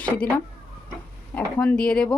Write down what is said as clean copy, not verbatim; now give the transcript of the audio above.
দিলাম। এখন দিয়ে দেব।